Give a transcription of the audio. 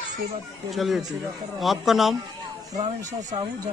सेवा। चलिए ठीक है। आपका नाम? रामेश्वर साहू।